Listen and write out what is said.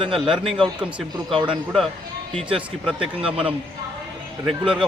విధంగా learning outcomes improve కావడానికి కూడా టీచర్స్కి ప్రత్యేకంగా మనం రెగ్యులర్గా.